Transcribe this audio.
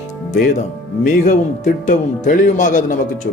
வேதம் மிகவும் திட்டமும் தெளிவுமாக அது நமக்கு.